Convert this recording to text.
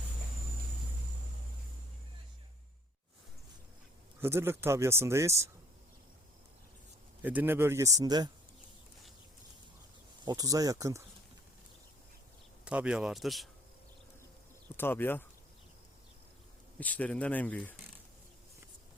Hıdırlık tabyasındayız. Edirne bölgesinde 30'a yakın tabya vardır. Bu tabya içlerinden en büyüğü.